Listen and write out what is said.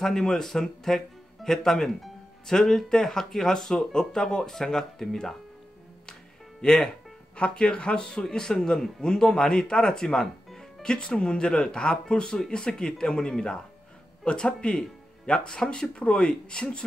강사님을 선택했다면 절대 합격할 수 없다고 생각됩니다. 예, 합격할 수 있은 건 운도 많이 따랐지만 기출문제를 다 풀 수 있었기 때문입니다. 어차피 약 30%의 신출